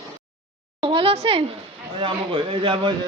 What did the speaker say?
ভালো আছেন? এই যে।